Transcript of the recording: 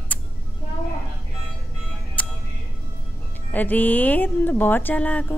अरे तुम तो बहुत चालाक हो।